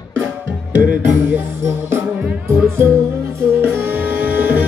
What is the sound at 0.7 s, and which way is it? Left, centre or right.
Music, right.